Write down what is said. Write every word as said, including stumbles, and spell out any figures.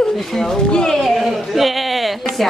耶！耶！